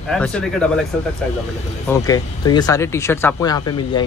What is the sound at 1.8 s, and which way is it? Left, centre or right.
Speech, centre.